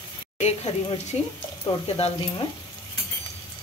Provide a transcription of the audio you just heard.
एक हरी मिर्ची तोड़ के डाल दी मैं।